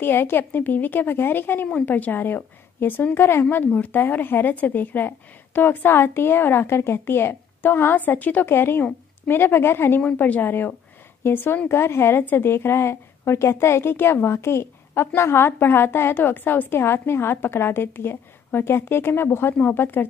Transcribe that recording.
है कि अपनी बीवी के बगैर ही हनीमून पर जा रहे हो। ये सुनकर अहमद मुड़ता है और हैरत से देख रहा है। तो अक्सा आती है और आकर कहती है, तो हाँ सच्ची तो कह रही हूँ, मेरे बगैर हनीमून पर जा रहे हो। ये सुनकर हैरत से देख रहा है और कहता है कि क्या वाकई? अपना हाथ बढ़ाता है तो अक्सा उसके हाथ में हाथ पकड़ा देती है और कहती है कि मैं बहुत मोहब्बत करती।